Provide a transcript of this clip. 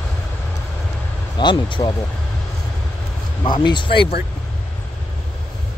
I'm in trouble. Mommy's favorite.